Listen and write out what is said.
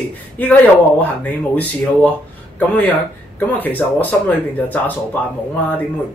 依家又話我行李冇事咯喎，咁樣樣，咁啊其實我心裏邊就詐傻扮懵啦，點會唔